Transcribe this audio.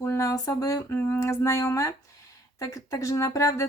Wspólne osoby znajome. Także naprawdę.